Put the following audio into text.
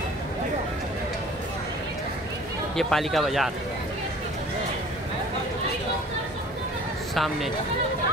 ये पालिका बाजार सामने।